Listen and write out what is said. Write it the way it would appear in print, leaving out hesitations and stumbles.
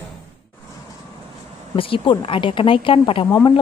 Meskipun ada kenaikan pada momen